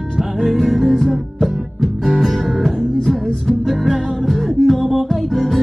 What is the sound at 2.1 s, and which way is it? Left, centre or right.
Music, centre.